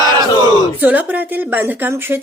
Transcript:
सोलापुरातील बांधकाम क्षेत्र.